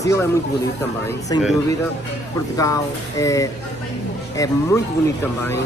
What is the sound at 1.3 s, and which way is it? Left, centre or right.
Speech, centre.